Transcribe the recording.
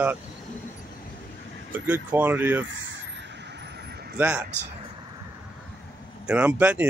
A good quantity of that. And I'm betting